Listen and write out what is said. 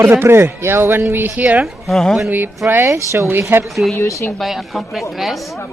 For the pray. Yeah, when we here, when we pray, so we have to using by a complete dress.